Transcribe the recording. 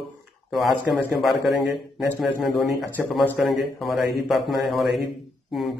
तो आज के मैच के बात करेंगे, नेक्स्ट मैच में धोनी अच्छे परफॉर्मेंस करेंगे, हमारा यही प्रार्थना है, हमारा यही।